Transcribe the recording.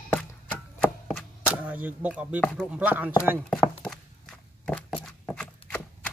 យើងបុកឲ្យវាភ្លុកផ្លាក់អត់ឆ្ងាញ់។